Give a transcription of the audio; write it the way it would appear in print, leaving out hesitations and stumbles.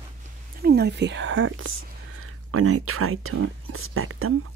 Let me know if it hurts when I try to inspect them.